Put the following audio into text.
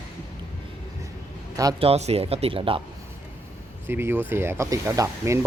การ์ดจอเสียก็ติดระดับ CPU เสียก็ติดระดับเมน